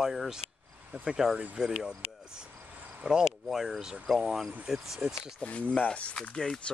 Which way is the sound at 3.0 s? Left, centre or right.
Centre.